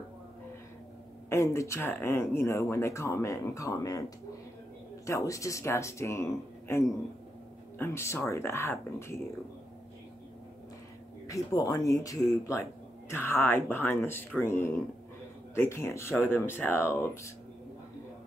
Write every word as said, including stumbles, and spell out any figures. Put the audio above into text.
And the chat, and you know, when they comment and comment, that was disgusting, and I'm sorry that happened to you. People on YouTube like to hide behind the screen. They can't show themselves.